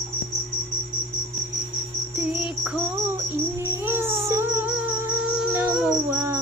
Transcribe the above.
Di ko inisip na.